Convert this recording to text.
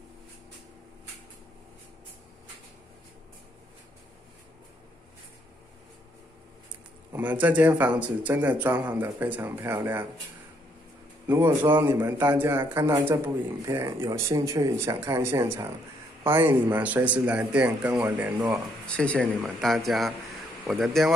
我们这间房子真的装潢得非常漂亮。如果说你们大家看到这部影片有兴趣想看现场，欢迎你们随时来电跟我联络，谢谢你们大家。我的电话。